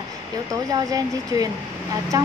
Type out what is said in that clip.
Yếu tố do gen di truyền. Trong.